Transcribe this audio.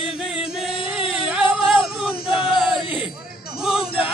Vini, awa mundari.